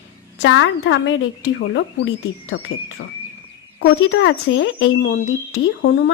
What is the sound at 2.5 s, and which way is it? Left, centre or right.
Speech, left.